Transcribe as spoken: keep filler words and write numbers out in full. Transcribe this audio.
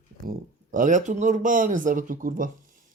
No, ale ja tu normalnie zaraz tu kurwa.